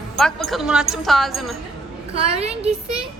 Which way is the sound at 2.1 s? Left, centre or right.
Centre.